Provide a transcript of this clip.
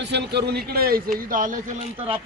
दर्शन करून इकडे यायचं. इथं आल्याच्या नंतर.